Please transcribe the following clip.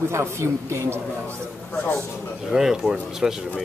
With how few games have left? It's very important, especially to me.